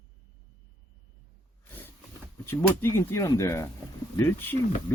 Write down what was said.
지금 뭐 뛰긴 뛰는데 멸치.